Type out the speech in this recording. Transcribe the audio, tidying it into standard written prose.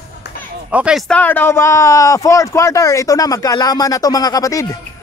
Okay, start of fourth quarter. Ito na, magkaalaman na to, mga kapatid.